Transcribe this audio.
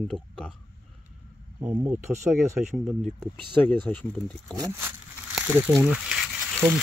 정도가 뭐 더 싸게 사신 분도 있고 비싸게 사신 분도 있고. 그래서 오늘 처음.